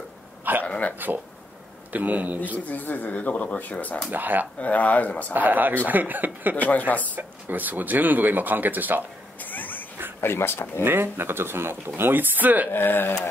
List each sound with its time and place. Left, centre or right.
0.7 s speech: left
0.9 s speech: right
2.7 s speech: left
4.1 s speech: right
4.6 s speech: left
5.3 s speech: right
6.5 s speech: left
7.0 s speech: right
9.4 s a sound: left
10.2 s speech: left
10.8 s speech: right
12.7 s speech: left